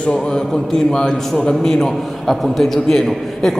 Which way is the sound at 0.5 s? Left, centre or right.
Centre.